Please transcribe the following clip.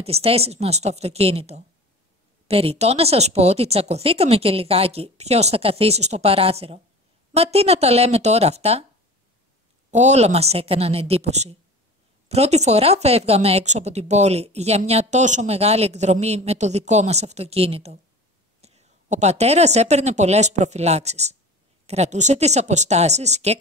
Τις θέσεις μας στο αυτοκίνητο. Περιττό να σας πω ότι τσακωθήκαμε και λιγάκι ποιος θα καθίσει στο παράθυρο. Μα τι να τα λέμε τώρα αυτά. Όλα μας έκαναν εντύπωση. Πρώτη φορά φεύγαμε έξω από την πόλη για μια τόσο μεγάλη εκδρομή με το δικό μας αυτοκίνητο. Ο πατέρας έπαιρνε πολλές προφυλάξεις. Κρατούσε τις αποστάσεις και